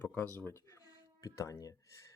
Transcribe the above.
Показувати питание.